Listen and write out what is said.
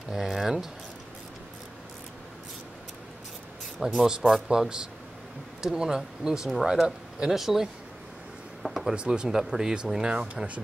And like most spark plugs, didn't want to loosen right up initially, but it's loosened up pretty easily now, and I should